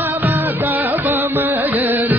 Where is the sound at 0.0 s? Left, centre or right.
Right.